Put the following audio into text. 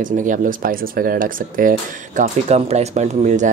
इसमें कि आप लोग स्पाइसेस वगैरह रख सकते हैं। काफ़ी कम प्राइस पॉइंट में मिल जाए।